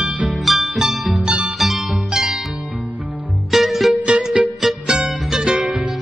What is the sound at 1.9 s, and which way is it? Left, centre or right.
Pizzicato, centre.